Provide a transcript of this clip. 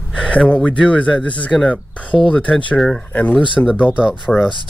And what we do is that this is gonna pull the tensioner and loosen the belt out for us.